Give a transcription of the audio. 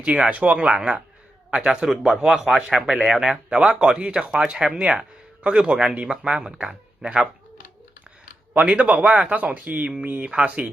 ริงๆอ่ะช่วงหลังอ่ะอาจจะสะดุดบ่อยเพราะว่าคว้าแชมป์ไปแล้วนะแต่ว่าก่อนที่จะคว้าแชมป์เนี่ยก็คือผลงานดีมากๆเหมือนกันนะครับ ตอนนี้ต้องบอกว่าทั้งสองทีมมีภาษี